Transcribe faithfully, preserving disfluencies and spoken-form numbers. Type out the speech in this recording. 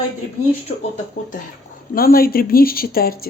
Найдрібнішу отаку терку. На найдрібнішій терці.